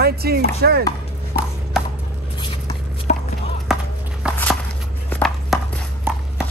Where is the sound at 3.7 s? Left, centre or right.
Centre.